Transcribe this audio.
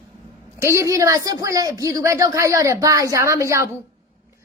ကရင်ပြည်နယ်မှာ စစ်ဖွင့်လဲ ပြည်သူပဲ ဒုက္ခရောက်တယ်၊ ဘာအရာမှ မရောက်ဘူး။